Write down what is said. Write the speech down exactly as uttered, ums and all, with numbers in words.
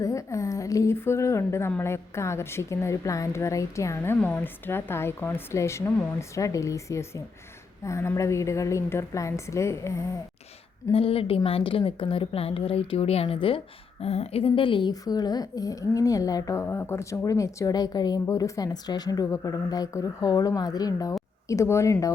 ലീഫുകൾ കൊണ്ട് നമ്മളെയൊക്കെ ആകർഷിക്കുന്ന ഒരു പ്ലാന്റ് വെറൈറ്റിയാണ് മോൺസ്ട്ര തായ് കോൺസ്റ്റലേഷനും മോൺസ്ട്ര ഡെലീസിയസും. നമ്മുടെ വീടുകളിൽ ഇൻഡോർ പ്ലാന്റ്സിൽ നല്ല ഡിമാൻഡിൽ നിൽക്കുന്ന ഒരു പ്ലാന്റ് വെറൈറ്റി കൂടിയാണിത്. ഇതിന്റെ ലീഫുകൾ ഇങ്ങനെയല്ല കേട്ടോ, കുറച്ചും കൂടി മെച്യൂർഡായി കഴിയുമ്പോൾ ഒരു ഫെനസ്ട്രേഷൻ രൂപപ്പെടും, ലൈക്ക് ഒരു ഹോള് മാതിരി ഉണ്ടാവും, ഇതുപോലെ ഉണ്ടാവും.